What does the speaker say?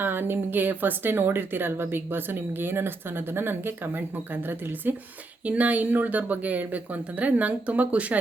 ನಿಮಗೆ ಫಸ್ಟೇ ನೋಡಿರ್ತೀರಲ್ವ big boss, ನಿಮ್ಗೆ ಏನು ಅನ್ನಿಸ್ತು ಅನ್ನೋದನ್ನು ನನಗೆ ಕಮೆಂಟ್ ಮುಖಾಂತರ ತಿಳಿಸಿ. ಇನ್ನುಳಿದವ್ರ ಬಗ್ಗೆ ಹೇಳಬೇಕು ಅಂತಂದರೆ ನಂಗೆ ತುಂಬ ಖುಷಿ.